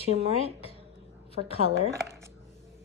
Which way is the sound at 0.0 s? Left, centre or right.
Right.